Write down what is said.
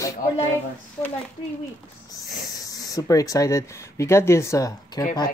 For like 3 weeks. Super excited. We got this care